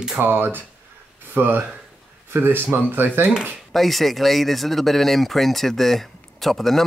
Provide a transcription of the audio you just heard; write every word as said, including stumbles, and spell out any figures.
Card for, for this month, I think. Basically, there's a little bit of an imprint of the top of the number.